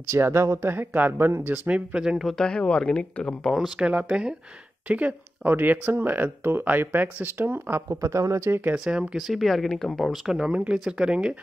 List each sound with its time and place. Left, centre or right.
0.2 s speech: right
0.7 s speech: right
2.0 s speech: centre
2.2 s speech: centre
3.5 s speech: centre
3.8 s speech: right
4.8 s speech: right
5.5 s speech: right
7.9 s speech: right
8.7 s speech: centre
9.1 s speech: centre
10.1 s speech: centre